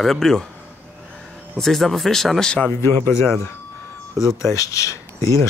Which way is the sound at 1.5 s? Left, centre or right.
Centre.